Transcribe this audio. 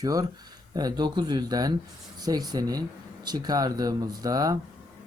Evet, 900'den 80'i çıkardığımızda.